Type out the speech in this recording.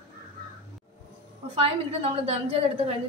അപ്പോൾ 5 മിനിറ്റ് നമ്മൾ ദം ചെയ്തെടുത്ത് കഴിഞ്ഞിട്ടുണ്ട്.